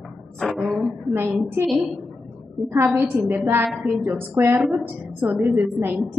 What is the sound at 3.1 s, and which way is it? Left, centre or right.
Speech, right.